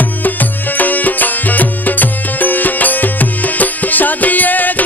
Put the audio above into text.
সাজিয়ে।